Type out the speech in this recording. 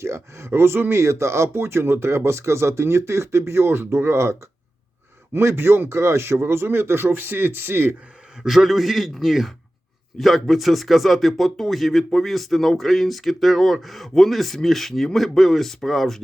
Розумієте, а Путіну треба сказати: "Не тих ти б'єш, дурак. Ми б'ємо краще". Ви розумієте, що всі ці жалюгідні, як би це сказати, потуги відповісти на український терор, вони смішні. Ми били справжні.